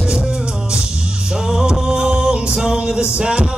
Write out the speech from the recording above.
Song, song of the South.